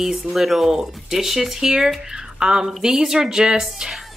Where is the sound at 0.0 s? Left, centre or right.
Centre.